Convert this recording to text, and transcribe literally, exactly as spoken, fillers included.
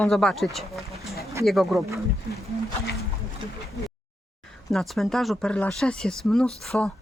Zobaczyć jego grób. Na cmentarzu Père Lachaise jest mnóstwo.